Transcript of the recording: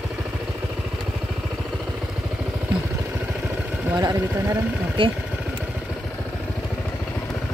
Wala ra bitaw na ron. Okay.